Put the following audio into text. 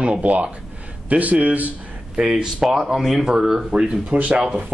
Block. This is a spot on the inverter where you can push out the